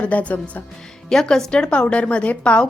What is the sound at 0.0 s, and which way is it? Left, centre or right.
Speech, left.